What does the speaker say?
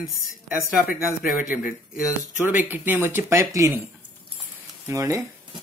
ఎస్టాప్ technology private limited. ఈరోజు చూడబోయే kit name వచ్చి పైప్ క్లీనింగ్. ఇంకోండి.